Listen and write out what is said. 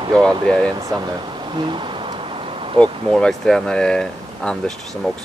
Jag aldrig är ensam nu. Och målvaktstränare Anders som också.